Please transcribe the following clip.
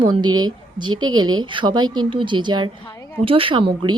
মন্দিরে যেতে গেলে সবাই কিন্তু যে যার পুজোর সামগ্রী।